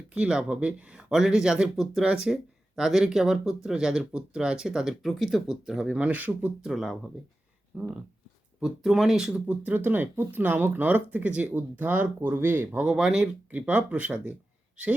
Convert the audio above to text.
কী লাভ হবে? অলরেডি যাদের পুত্র আছে তাদেরকে আবার পুত্র, যাদের পুত্র আছে তাদের প্রকৃত পুত্র হবে, মানে সুপুত্র লাভ হবে। পুত্র মানে শুধু পুত্র তো নয়, পুত্র নামক নরক থেকে যে উদ্ধার করবে ভগবানের কৃপা প্রসাদে, সেই।